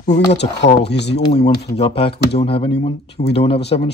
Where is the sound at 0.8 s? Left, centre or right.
Left.